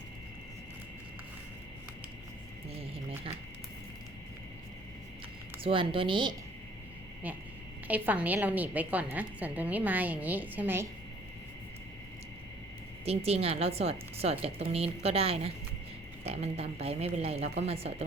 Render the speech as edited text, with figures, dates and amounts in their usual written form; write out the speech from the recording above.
นี่เห็นไหมคะ ส่วนตัวนี้ เนี่ยไอ้ฝั่งนี้เราหนีบไว้ก่อนนะ ส่วนตรงนี้มาอย่างนี้ใช่ไหม จริงๆอ่ะเราสอดจากตรงนี้ก็ได้นะ แต่มันตามไปไม่เป็นไรเราก็มาสอดตรง